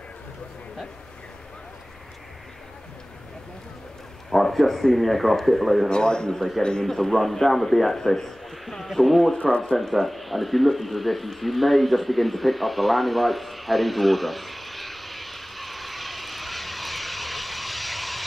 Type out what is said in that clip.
I've just seen the aircraft dip below the horizon as they're getting in to run down the B axis towards Crowd Centre, and if you look into the distance you may just begin to pick up the landing lights heading towards us.